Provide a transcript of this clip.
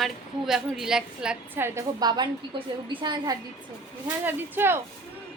আর খুব এখন রিল্যাক্স লাগছে। আর দেখো বাবান কি করছে, দেখো বিছানা ঝাড় দিচ্ছে, বিছানা ঝাড় দিচ্ছ।